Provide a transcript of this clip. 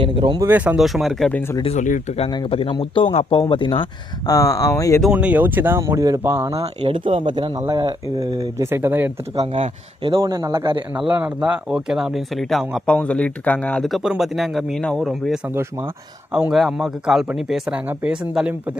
எனக்கு ரொம்பவே சந்தோஷமாக இருக்குது அப்படின்னு சொல்லிட்டு சொல்லிட்டு இருக்காங்க. இங்கே பார்த்தீங்கன்னா முத்து அவங்க அப்பாவும் பார்த்தீங்கன்னா அவன் எது ஒன்று யோசிச்சு தான் முடிவு எடுப்பான். ஆனால் எடுத்து பார்த்தீங்கன்னா நல்ல இது டிசைட்டாக தான் எடுத்துகிட்டு இருக்காங்க. ஏதோ ஒன்று நல்ல காரியம் நல்லா நடந்தால் ஓகே தான் அப்படின்னு சொல்லிட்டு அவங்க அப்பாவும் சொல்லிட்டு இருக்காங்க. அதுக்கப்புறம் பார்த்தீங்கன்னா எங்கள் மீனாவும் ரொம்பவே சந்தோஷமாக அவங்க அம்மாவுக்கு கால் பண்ணி பேசுகிறாங்க. பேசுனதாலையும் பார்த்தீங்கன்னா.